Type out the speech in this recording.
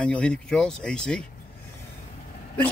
Manual heating controls, AC.